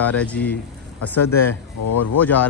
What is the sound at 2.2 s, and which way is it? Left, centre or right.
Speech, centre.